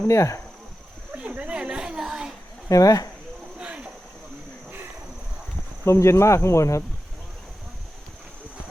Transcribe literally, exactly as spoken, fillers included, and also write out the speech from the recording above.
เนี่ย เห็นไหม ลมเย็นมากข้างบนครับ